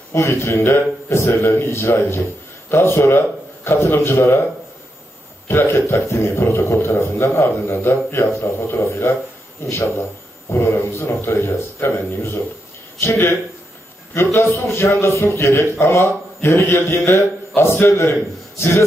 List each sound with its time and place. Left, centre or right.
0.3 s a man's voice: left
5.5 s a man's voice: left